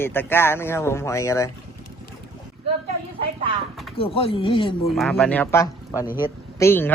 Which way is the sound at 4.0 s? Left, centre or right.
Centre.